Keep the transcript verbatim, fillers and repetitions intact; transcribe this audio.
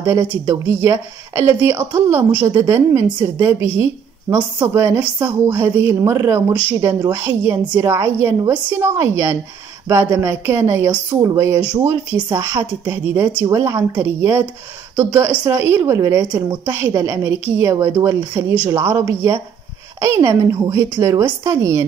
العدالة الدولية الذي أطل مجددا من سردابه، نصب نفسه هذه المرة مرشدا روحيا زراعيا وصناعيا، بعدما كان يصول ويجول في ساحات التهديدات والعنتريات ضد إسرائيل والولايات المتحدة الأمريكية ودول الخليج العربية. أين منه هتلر وستالين؟